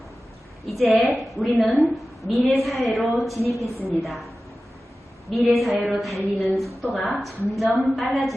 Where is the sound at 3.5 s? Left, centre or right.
Right.